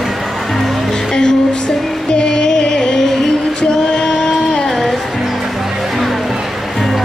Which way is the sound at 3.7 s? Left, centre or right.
Left.